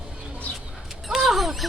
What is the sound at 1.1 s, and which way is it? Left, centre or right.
Speech, centre.